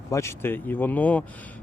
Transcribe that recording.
Бачите, і воно.